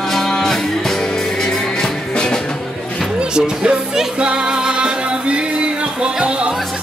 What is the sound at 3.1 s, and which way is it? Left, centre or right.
Music, centre.